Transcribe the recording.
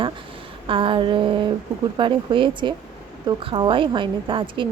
আর পুকুর পাড়ে হয়েছে, তো খাওয়াই হয়নি। তো আজকে।